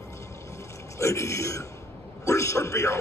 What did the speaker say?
Any we should be out.